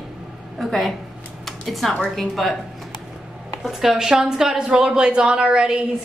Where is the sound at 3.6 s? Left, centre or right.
Centre.